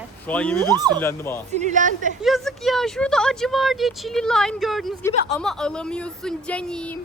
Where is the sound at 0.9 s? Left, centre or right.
Centre.